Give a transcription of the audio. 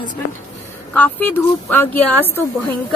Husband. काफी धूप आ गया आज तो, भयंकर।